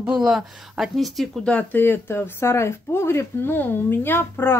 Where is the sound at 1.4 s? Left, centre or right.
Centre.